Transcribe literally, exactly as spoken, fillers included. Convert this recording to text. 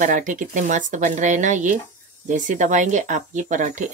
पराठे कितने मस्त बन रहे हैं ना, ये जैसे दबाएंगे आप ये पराठे।